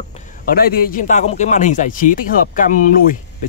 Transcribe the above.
Ở đây thì chúng ta có một cái màn hình giải trí tích hợp cam lùi.